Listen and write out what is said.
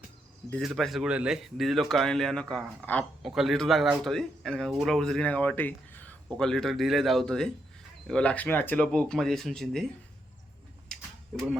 Diesel పైసలు కూడా వెళ్ళాయి. డీజిల్ ఒక లీటర్ దాకా తాగుతుంది, ఎందుకంటే ఊర్లో ఊరు తిరిగినా కాబట్టి 1 లీటర్ డీజిలే తాగుతుంది. ఇక లక్ష్మి వచ్చేలోపు ఉప్మా చేసి ఉంచింది. ఇప్పుడు.